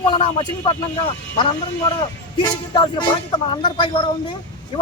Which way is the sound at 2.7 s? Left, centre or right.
Centre.